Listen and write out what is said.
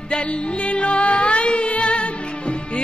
دلل وياك.